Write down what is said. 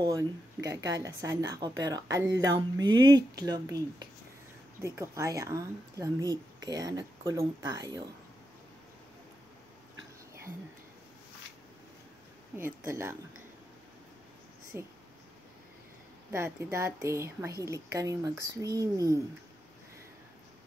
Gagala sana ako pero ang lamig, lamig. Di ko kaya ang lamig, kaya nagkulong tayo. Yan. Ito lang. See. Dati-dati, mahilig kami mag-swimming.